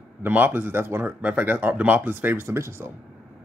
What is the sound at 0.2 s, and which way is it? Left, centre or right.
A man's voice, right.